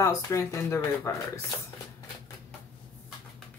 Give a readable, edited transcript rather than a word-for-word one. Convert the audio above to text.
Strength in the reverse.